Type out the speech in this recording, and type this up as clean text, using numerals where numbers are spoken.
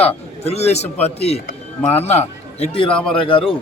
Telugu Desam party మా అన్న NT Ramarao గారు.